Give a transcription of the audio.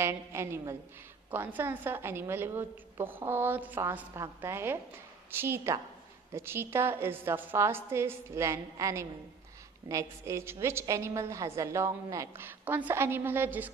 Land animal. कौन सा ऐसा एनिमल है वो बहुत फास्ट भागता है? Cheetah. The cheetah is the fastest land animal. Next is which animal has a long neck? कौन सा एनिमल है जिसका